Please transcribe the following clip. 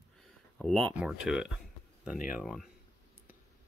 A lot more to it than the other one.